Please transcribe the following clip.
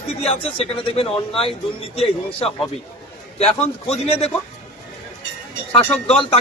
আছে সেখানে দেখবেন অন্যায়, দুর্নীতি, হিংসা হবে। তো এখন খোঁজ নিয়ে দেখো, শাসক দল।